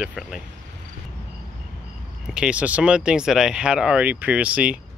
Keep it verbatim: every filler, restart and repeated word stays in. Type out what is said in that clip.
Differently. Okay, so some of the things that I had already previously.